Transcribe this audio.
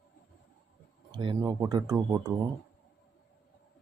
ஒரு என்ஓ போட்டு ட்ரூ போட்டுருவோம்.